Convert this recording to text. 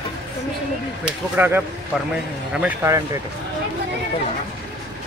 ಫೇಸ್ಬುಕ್ದಾಗ ರಮೇಶ್ ಕಾಳೆ ಅಂತ ಐತೆ.